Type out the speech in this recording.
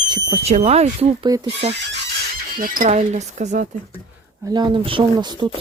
Чи починають лупитися, як правильно сказати. Глянемо, що в нас тут.